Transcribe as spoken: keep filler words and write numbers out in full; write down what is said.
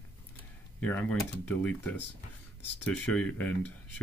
Here, I'm going to delete this to show you and show